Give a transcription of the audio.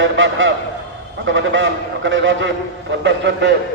বাধা, মাঝে বল ওখানে রাজীব ফুটবল যুদ্ধে।